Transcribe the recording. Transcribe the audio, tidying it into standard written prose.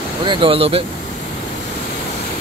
We're gonna go a little bit.